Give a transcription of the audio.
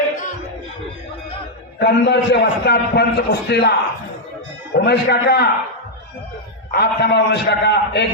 कंदरचे वस्ताद पंच कुस्तीला. उमेश काका, आत थांबा. उमेश काका, एक.